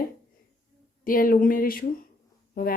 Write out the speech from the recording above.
તેલ ઉમેરીશું. હવે.